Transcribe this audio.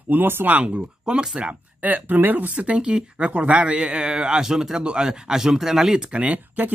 O nosso ângulo. Como é que será? Primeiro você tem que recordar a geometria analítica, né? O que é que